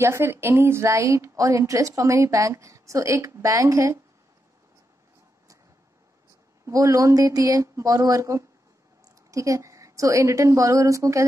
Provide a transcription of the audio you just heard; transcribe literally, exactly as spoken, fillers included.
या फिर any right or interest from any bank. So एक बैंक है, वो लोन देती है बोरोवर को, ठीक है। सो in return borrower उसको क्या